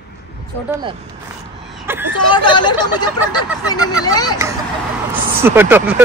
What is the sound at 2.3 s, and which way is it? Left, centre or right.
Speech, centre.